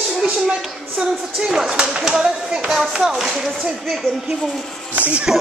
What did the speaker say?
We should sell them for too much money because I don't think they'll sell because they're too big and people be put.